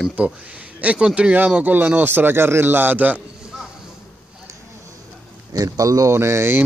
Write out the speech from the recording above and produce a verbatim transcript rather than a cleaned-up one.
E continuiamo con la nostra carrellata. Il pallone in